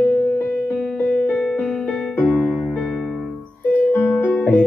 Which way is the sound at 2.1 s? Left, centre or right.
Left.